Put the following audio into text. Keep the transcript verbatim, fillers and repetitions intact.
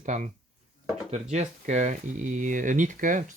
Titan czterdzieści i, i nitkę.